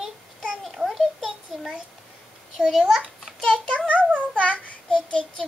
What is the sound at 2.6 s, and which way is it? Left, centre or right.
Speech, right.